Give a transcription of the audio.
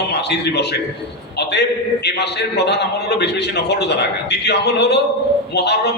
মাস হিজরি বর্ষের। অতএব এ মাসের প্রধান আমল হলো বেশি বেশি নফল রোজা রাখা। দ্বিতীয় আমল হলো মুহররম।